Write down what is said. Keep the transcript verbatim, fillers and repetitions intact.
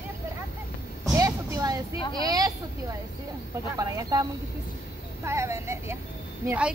Eso te iba a decir, Ajá. Eso te iba a decir, porque para allá estaba muy difícil. Vaya, Veneria. Mira. Ay.